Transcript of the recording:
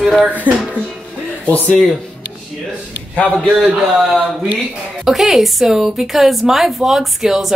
Sweetheart. We'll see you. Have a good week. Okay, so because my vlog skills